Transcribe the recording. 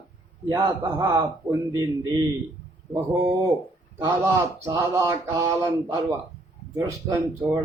యాతః పొందింది. ఓహో కాలా చాలా కాలం తర్వాత దృష్టం చూడ.